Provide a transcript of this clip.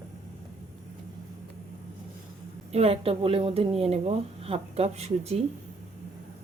এবার একটা বোলের মধ্যে নিয়ে নেব হাফ কাপ সুজি।